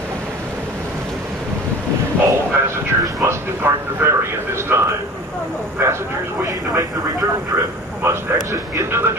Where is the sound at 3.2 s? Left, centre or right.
Right.